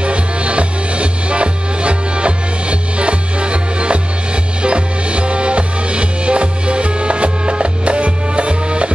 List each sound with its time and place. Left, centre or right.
0.0 s music: right